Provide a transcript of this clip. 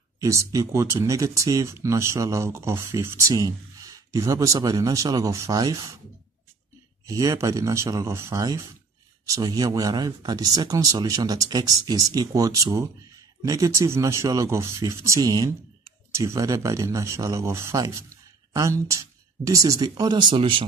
Is equal to negative natural log of 15. Divide both sides by the natural log of 5, here by the natural log of 5. So here we arrive at the second solution that x is equal to negative natural log of 15 divided by the natural log of 5. And this is the other solution.